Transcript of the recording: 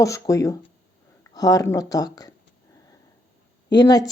Ложкою. Гарно так. І на